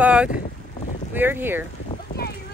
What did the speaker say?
Vlog. We are here.